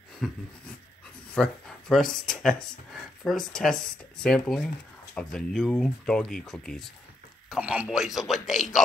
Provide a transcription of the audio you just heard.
First test sampling of the new doggy cookies. Come on, boys, look what they go.